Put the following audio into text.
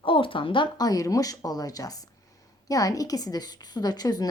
Ortamdan ayırmış olacağız. Yani ikisi de suda çözünen.